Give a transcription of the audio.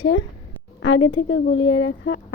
আগে থেকে গুলিয়ে রাখা।